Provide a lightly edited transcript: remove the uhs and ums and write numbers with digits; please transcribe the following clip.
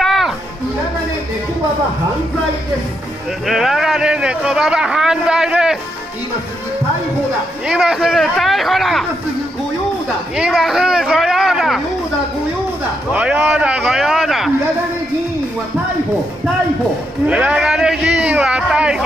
裏金猫ババ犯罪です。裏金猫ババ犯罪です。今すぐ逮捕だ。今すぐ逮捕だ。今すぐ御用だ。今すぐ御用だ。御用だ、御用だ。御用だ、御用だ。裏金議員は逮捕、逮捕。裏金議員は逮捕。